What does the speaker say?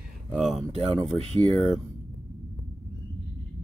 Down over here.